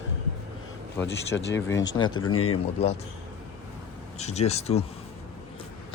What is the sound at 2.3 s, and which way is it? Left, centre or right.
Speech, left.